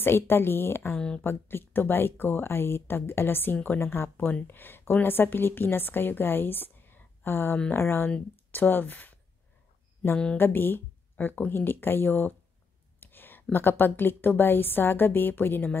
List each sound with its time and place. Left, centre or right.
0.0 s speech: left
0.9 s speech: centre
1.2 s a woman's voice: left
10.3 s a woman's voice: left